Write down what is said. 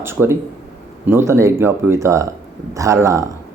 మార్చుకొని నూతన యజ్ఞోపవీత ధారణ.